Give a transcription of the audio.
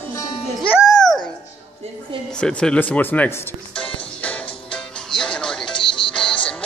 Sit, sit, listen what's next. You can order DVDs and